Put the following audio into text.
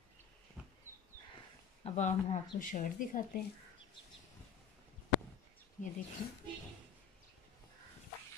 अब हम आपको शर्ट दिखाते हैं। ये देखिए।